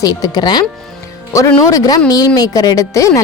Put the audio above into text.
சேர்த்துக்கிறேன். ஒரு 100 gram meal maker எடுத்து